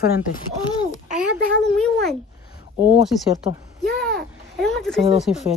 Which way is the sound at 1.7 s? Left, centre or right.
Centre.